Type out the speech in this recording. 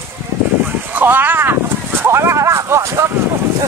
ขอลาก่อนครับ